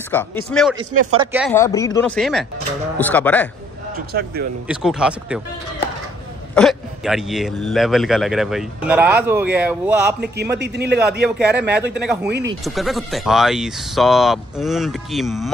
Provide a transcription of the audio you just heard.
इसका इसमें और इसमें फर्क क्या है? ब्रीड दोनों सेम है। उसका बड़ा है, चुक सकते हो, इसको उठा सकते हो। यार ये लेवल का लग रहा है भाई। नाराज हो गया है वो, आपने कीमत ही इतनी लगा दी है, वो कह रहा है मैं तो इतने का हूं ही नहीं। चुप कर कुत्ते। भाई साहब ऊंट की।